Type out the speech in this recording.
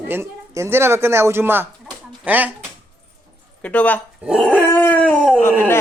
എന്തിനാ വെക്കുന്നേ ആവൂ ചുമ്മാ? കിട്ടുവാ. പിന്നെ.